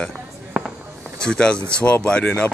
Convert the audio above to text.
2012, but I didn't